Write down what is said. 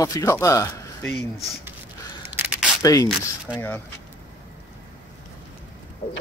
What have you got there? Beans. Beans. Hang on.